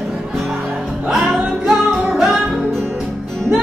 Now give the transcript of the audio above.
I look all around.